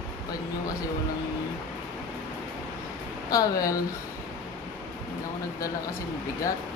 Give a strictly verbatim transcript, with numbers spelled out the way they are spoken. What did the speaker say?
Panyo kasi walang towel. Hindi ako nagdala kasi mabigat.